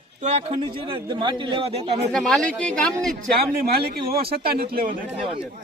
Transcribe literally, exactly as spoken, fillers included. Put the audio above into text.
તો આ ખનીજ માટી લેવા દેતા નથી. માલિકી ગામની જ છે. ગામની માલિકી હોવા છતાં નથી લેવા દેતા.